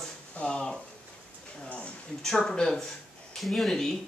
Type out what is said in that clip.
interpretive community.